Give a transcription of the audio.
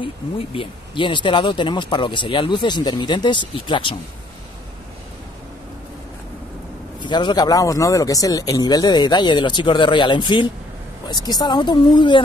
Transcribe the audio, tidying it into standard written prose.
Muy bien. Y en este lado tenemos para lo que serían luces intermitentes y claxon. Fijaros lo que hablábamos, ¿no? De lo que es el nivel de detalle de los chicos de Royal Enfield. Pues que está la moto muy bien.